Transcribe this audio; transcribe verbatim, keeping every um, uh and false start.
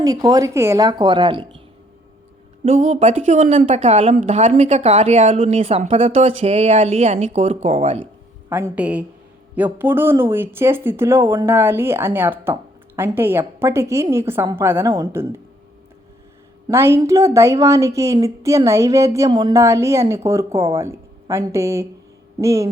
నీ కోరిక ఎలా కోరాలి? నువ్వు బతికి ఉన్నంతకాలం ధార్మిక కార్యాలు నీ సంపదతో చేయాలి అని కోరుకోవాలి. అంటే ఎప్పుడూ నువ్వు ఇచ్చే స్థితిలో ఉండాలి అని అర్థం. అంటే ఎప్పటికీ నీకు సంపాదన ఉంటుంది. నా ఇంట్లో దైవానికి నిత్య నైవేద్యం ఉండాలి అని కోరుకోవాలి. అంటే నీ.